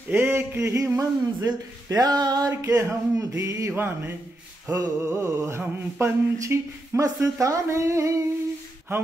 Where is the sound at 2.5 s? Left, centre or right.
Right.